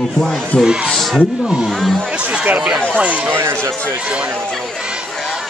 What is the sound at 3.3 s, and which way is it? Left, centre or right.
Speech, right.